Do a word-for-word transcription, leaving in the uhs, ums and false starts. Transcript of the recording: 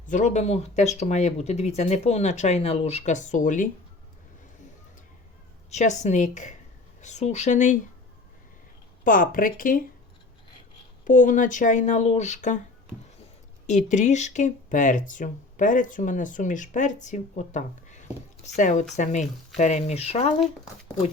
Зробимо те, що має бути. Дивіться, неповна чайна ложка солі, часник сушений, паприки, повна чайна ложка і трішки перцю. Перець у мене суміш перців, отак. Все оце ми перемішали.